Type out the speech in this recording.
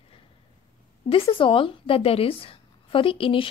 This is all that there is for the initial.